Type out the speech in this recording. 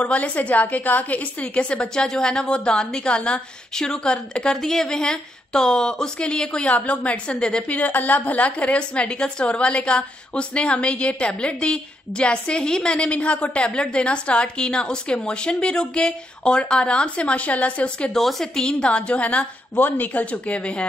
वाले से जाके कहा कि इस तरीके से बच्चा जो है ना वो दांत निकालना शुरू कर दिए हुए हैं, तो उसके लिए कोई आप लोग मेडिसिन दे दे। फिर अल्लाह भला करे उस मेडिकल स्टोर वाले का, उसने हमें ये टैबलेट दी। जैसे ही मैंने मिन्हा को टैबलेट देना स्टार्ट की ना, उसके मोशन भी रुक गए और आराम से माशाल्लाह से उसके 2 से 3 दांत जो है ना वो निकल चुके हुए हैं।